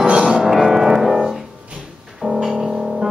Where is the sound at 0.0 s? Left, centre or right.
Right.